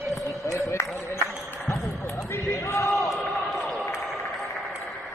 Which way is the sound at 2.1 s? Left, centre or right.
Left.